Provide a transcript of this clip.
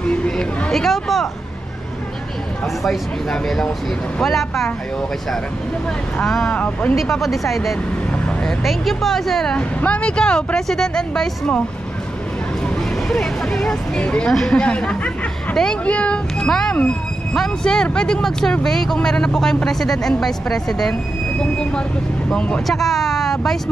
Ikaw po? Ang vice, di namin alam kung sino. Wala pa. Ayoko kay Sara. Ah, opo. Hindi pa po decided. Opo. Eh, thank you po, sir. Ma'am, ikaw, president and vice mo. Parehas din. Thank you. Ma'am, sir, pwedeng mag-survey kung meron na po kayong president and vice president? Bongbong Marcos. Bongbong. Tsaka vice.